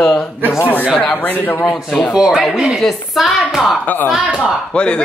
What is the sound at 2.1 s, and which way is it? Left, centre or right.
Speech, centre.